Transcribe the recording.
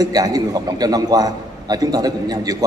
Tất cả những người hoạt động trong năm qua, chúng ta đã cùng nhau vượt qua.